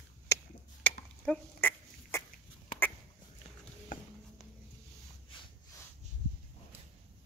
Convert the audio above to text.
Kom.